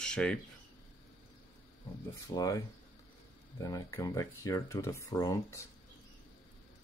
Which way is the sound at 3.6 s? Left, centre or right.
Centre.